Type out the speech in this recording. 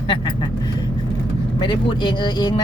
ไม่ได้พูดเองเออเองนะ